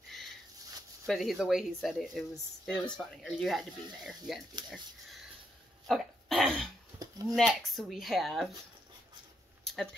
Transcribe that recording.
But the way he said it, it was funny. Or you had to be there. You had to be there. Okay. Next, we have a